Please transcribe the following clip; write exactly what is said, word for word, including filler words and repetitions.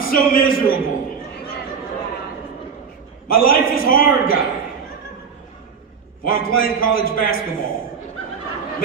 So miserable. My life is hard, God. While I'm playing college basketball.